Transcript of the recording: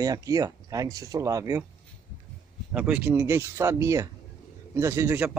Vem aqui, ó, carrega seu celular, viu? É uma coisa que ninguém sabia. Muitas vezes eu já